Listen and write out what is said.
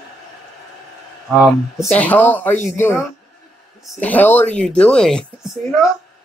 What the hell are you doing? What the hell are you doing? Cena?